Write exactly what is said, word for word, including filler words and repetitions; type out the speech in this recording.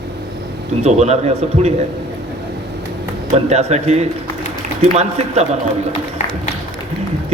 तुमचं होणार नाही असं थोडी आहे, पण त्यासाठी ती मानसिकता बनवावी लागते.